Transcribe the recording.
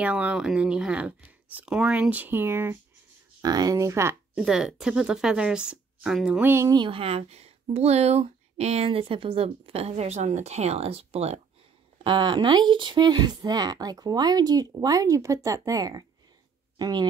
Yellow, and then you have this orange here, and you've got the tip of the feathers on the wing. You have blue, and the tip of the feathers on the tail is blue. I'm not a huge fan of that. Like, why would you put that there? I mean,